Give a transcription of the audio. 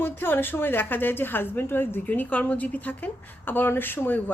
মধ্যে অনেক সময় দেখা যায় যে হাজব্যান্ড ওয়াইফ দুজনই কর্মজীবী থাকেন, আবার অনেক সময়।